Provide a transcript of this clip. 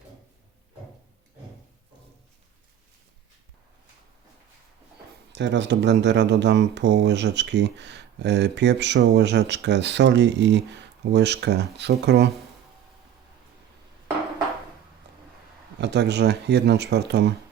Teraz do blendera dodam pół łyżeczki pieprzu, łyżeczkę soli i łyżkę cukru, a także 1/4